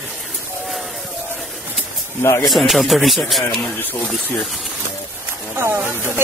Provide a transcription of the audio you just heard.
Not gonna Central 36. I'm gonna just hold this here.